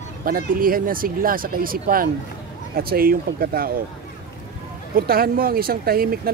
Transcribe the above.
Panatilihan ng sigla sa kaisipan at sa iyong pagkatao. Puntahan mo ang isang tahimik na